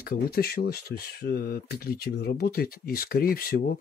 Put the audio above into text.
Вытащилась, то есть петлитель работает, и скорее всего.